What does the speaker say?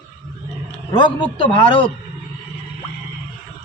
রোগমুক্ত ভারত।